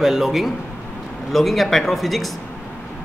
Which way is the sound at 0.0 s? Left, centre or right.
Centre.